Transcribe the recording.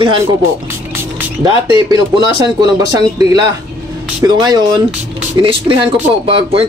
Ko po. Dati, pinupunasan ko ng basang tila. Pero ngayon, ini-sprayhan ko po pag